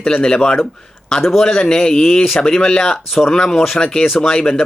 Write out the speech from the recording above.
നിലപാടും അതുപോലെ തന്നെ ഈ ശബരിമല സ്വർണ്ണ മോഷണ കേസുമായി.